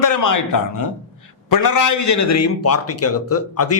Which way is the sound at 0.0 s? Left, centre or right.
Left.